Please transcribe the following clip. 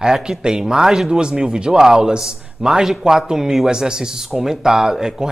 Aí aqui tem mais de 2.000 videoaulas, mais de 4.000 exercícios comentados, com